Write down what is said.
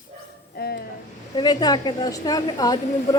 Evet arkadaşlar, Adem'i bırak.